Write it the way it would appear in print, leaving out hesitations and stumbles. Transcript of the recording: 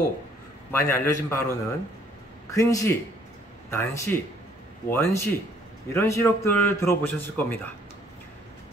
많이 알려진 바로는 근시, 난시, 원시 이런 시력들 들어보셨을 겁니다.